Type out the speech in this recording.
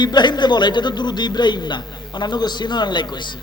ইব্রাহিম যে বলে, এটা তো দুরুদ ইব্রাহিম না, অন্যান্য সিনোনার লাই কইছি।